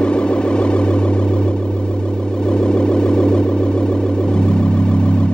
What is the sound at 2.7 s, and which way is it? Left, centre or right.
Music, left.